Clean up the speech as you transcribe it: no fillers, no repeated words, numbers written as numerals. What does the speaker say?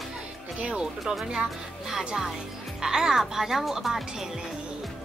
တကယ်ကိုတော်တော်များများလာကြတယ်။အဲ့ဒါဘာကြောင့်လို့အဘထင်လဲ။